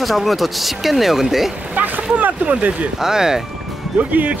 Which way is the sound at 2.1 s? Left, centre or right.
Right.